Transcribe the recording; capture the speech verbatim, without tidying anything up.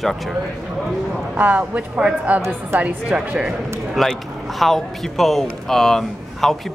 Structure? Uh, which parts of the society structure? Like how people um, how people.